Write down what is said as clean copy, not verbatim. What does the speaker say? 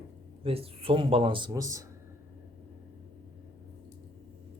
Ve son balansımız.